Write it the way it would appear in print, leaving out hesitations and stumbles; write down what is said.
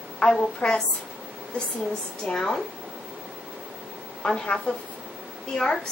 I will press the seams down on half of the arc.